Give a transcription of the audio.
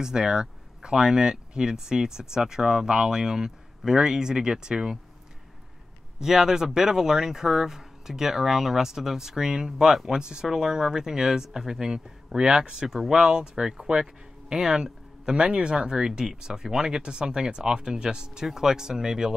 There, climate, heated seats, etc., volume, very easy to get to. Yeah, there's a bit of a learning curve to get around the rest of the screen, but once you sort of learn where everything is, everything reacts super well, it's very quick, and the menus aren't very deep. So if you want to get to something, it's often just two clicks and maybe a